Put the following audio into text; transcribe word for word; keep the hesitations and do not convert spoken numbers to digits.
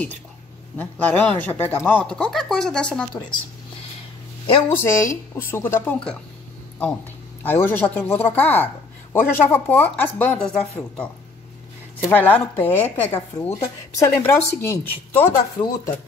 Cítrico, né? Laranja, bergamota, qualquer coisa dessa natureza. Eu usei o suco da poncã ontem. Aí hoje eu já vou trocar a água. Hoje eu já vou pôr as bandas da fruta, ó. Você vai lá no pé, pega a fruta. Precisa lembrar o seguinte, toda a fruta